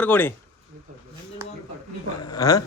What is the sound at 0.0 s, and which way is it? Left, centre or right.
Speech, centre.